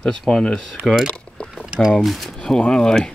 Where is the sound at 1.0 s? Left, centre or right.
Centre.